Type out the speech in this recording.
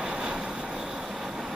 (no speech)